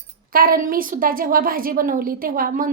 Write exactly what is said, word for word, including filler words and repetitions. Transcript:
कारण मी सुद्धा जेव्हा भाजी बनवली तेव्हा मन.